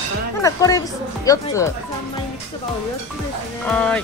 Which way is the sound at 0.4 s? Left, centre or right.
Centre.